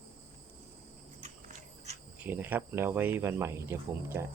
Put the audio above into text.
โอเคนะครับ แล้วไว้วันใหม่เดี๋ยวผมจะ